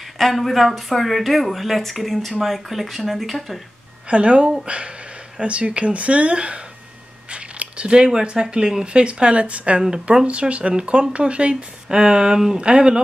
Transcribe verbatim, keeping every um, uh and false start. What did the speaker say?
And without further ado, let's get into my collection and declutter. Hello, as you can see, today we're tackling face palettes and bronzers and contour shades. Um, I have a lot.